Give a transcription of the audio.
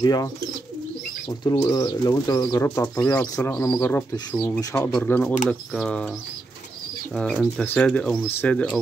الطبيعة. قلت له لو انت جربت على الطبيعة، بصراحة أنا ما جربتش ومش هقدر ان أنا أقول لك انت صادق أو مش صادق.